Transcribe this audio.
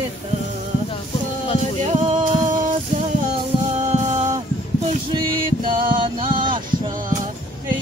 Повязала жита наша.